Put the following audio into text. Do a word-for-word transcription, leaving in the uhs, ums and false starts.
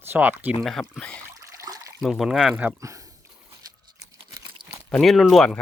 ชอบกินนะครับ เมืองผลงานครับ ปลานิลล้วนๆครับ